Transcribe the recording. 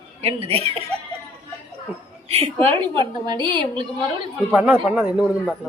என்னது மறுபடியும் பண்ண மாதிரி உங்களுக்கு மறுபடியும் நீ பண்ணாத பண்ணாத, என்ன விழுதுன்னு பார்க்கலாம்.